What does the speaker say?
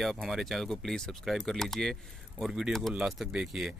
आप हमारे चैनल को प्लीज़ सब्सक्राइब कर लीजिए और वीडियो को लास्ट तक देखिए।